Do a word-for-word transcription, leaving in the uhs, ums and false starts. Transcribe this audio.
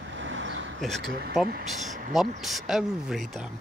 It's got bumps, lumps, every damn